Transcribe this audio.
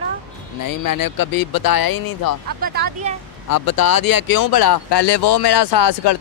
नहीं, मैंने कभी बताया ही नहीं था। अब बता दिया है। अब बता दिया, क्यों बड़ा? पहले वो मेरा साहस करता।